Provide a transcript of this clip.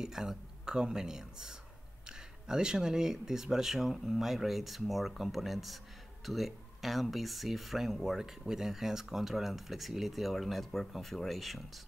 And convenience. Additionally, this version migrates more components to the MVC framework with enhanced control and flexibility over network configurations.